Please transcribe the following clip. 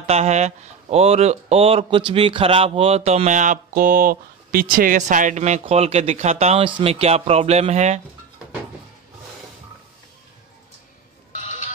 है। और कुछ भी ख़राब हो तो मैं आपको पीछे के साइड में खोल के दिखाता हूँ इसमें क्या प्रॉब्लम है।